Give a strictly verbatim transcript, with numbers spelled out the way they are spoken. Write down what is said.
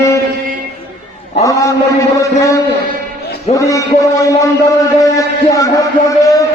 আমার নবী বলেছেন, যদি কোন ইমানদারের গায়ে একটি আঘাত লাগে।